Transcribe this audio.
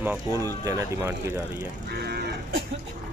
माकूल जो है ना डिमांड की जा रही है।